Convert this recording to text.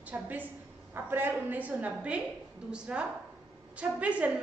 26 अप्रैल 1990, दूसरा 26 जनवरी।